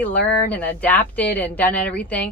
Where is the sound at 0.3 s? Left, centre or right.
Centre.